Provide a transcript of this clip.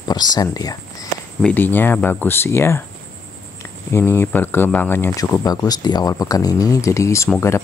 Dia. MACD-nya bagus ya. Ini perkembangan yang cukup bagus di awal pekan ini. Jadi semoga dapat.